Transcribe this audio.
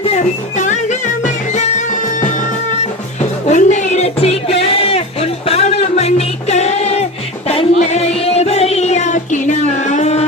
தாகம் என்றார். உன்னை ரட்சிக்க, உன் பாவம் மன்னிக்க தன்னையே பலியாக்கினார்.